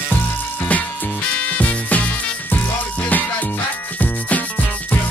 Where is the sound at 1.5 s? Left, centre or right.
Left.